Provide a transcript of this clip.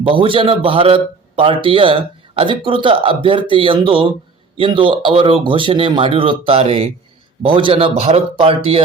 ಬಹುಜನ ಭಾರತ್ ಪಾರ್ಟಿಯ ಅಧಿಕೃತ ಅಭ್ಯರ್ಥಿ ಎಂದು ಇಂದು ಅವರು ಘೋಷಣೆ ಮಾಡಿರುತ್ತಾರೆ. ಬಹುಜನ ಭಾರತ್ ಪಾರ್ಟಿಯ.